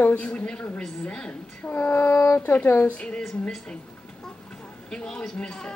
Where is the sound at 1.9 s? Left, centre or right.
Left.